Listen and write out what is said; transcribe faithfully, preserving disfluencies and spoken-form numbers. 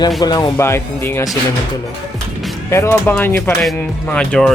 Alam ko lang kung bakit hindi nga sila natuloy. Pero abangan nyo pa rin, mga Jor.